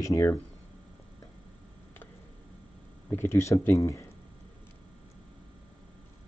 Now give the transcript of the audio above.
Here. We could do something.